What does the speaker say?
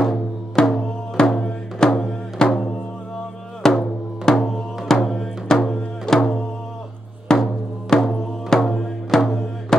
(no speech)